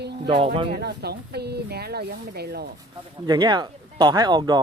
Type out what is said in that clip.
ดอกมัน เรา2 ปีเนี่ยเรายังไม่ได้หลอก อย่างเงี้ยต่อให้ออกดอก